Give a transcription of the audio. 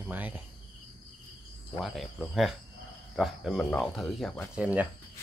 Máy này quá đẹp luôn ha. Rồi để mình nổ thử cho các bạn xem nha.